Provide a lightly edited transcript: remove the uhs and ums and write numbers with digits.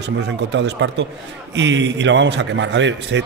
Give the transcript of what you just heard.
Hemos encontrado de esparto y lo vamos a quemar. A ver, se